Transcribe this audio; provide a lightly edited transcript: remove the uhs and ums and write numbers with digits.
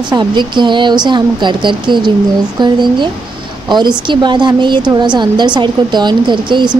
Fabric है उसे हम कट करके रिमूव कर देंगे और इसके बाद हमें ये थोड़ा सा अंदर साइड को टर्न करके इसमें।